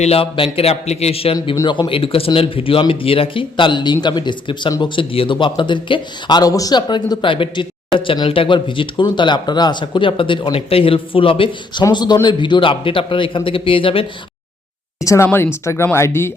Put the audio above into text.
Up, ব্যাংকের application, বিভিন্ন রকম এডুকেশনাল ভিডিও আমি দিয়ে রাখি, তার লিঙ্ক আমি ডিসক্রিপশান বক্সে দিয়ে দেবো আপনাদেরকে। আর অবশ্যই আপনারা কিন্তু প্রাইভেট টিচার চ্যানেলটা একবার ভিজিট করুন, তাহলে আপনারা আশা করি আপনাদের অনেকটাই হেল্পফুল হবে। সমস্ত ধরনের ভিডিওর আপডেট আপনারা এখান থেকে পেয়ে যাবেন। এছাড়া আমার ইনস্টাগ্রাম আইডি।